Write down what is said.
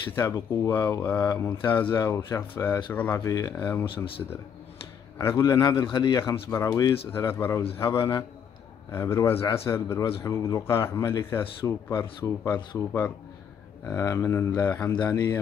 الشتاء بقوة وممتازة، وشاف شغلها في موسم السدرة. على كل أن هذه الخلية 5 براويز، 3 براويز حضنة، برواز عسل، برواز حبوب اللقاح، ملكة super super super من الحمدانية.